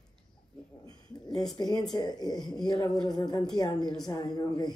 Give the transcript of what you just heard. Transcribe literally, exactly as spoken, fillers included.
Le esperienze, eh, io lavoro da tanti anni, lo sai, no? Che